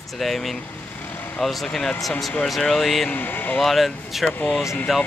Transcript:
Today, I mean, I was looking at some scores early and a lot of triples and doubles.